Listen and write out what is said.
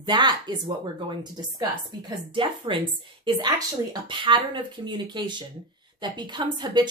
That is what we're going to discuss, because deference is actually a pattern of communication that becomes habitual.